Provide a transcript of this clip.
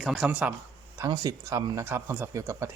คำศัพท์ทั้ง 10 คำนะครับคำศัพท์เกี่ยวกับประเทศ